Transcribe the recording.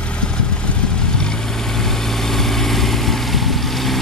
(no speech)